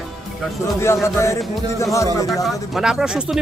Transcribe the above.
যদি আমাদের ভোট দিতে পারি। মানে আপনারা সুস্থ।